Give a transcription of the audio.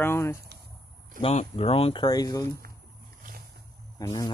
Growing crazily. And then